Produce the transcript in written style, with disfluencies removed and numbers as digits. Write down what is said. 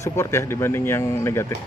Support ya dibanding yang negatif.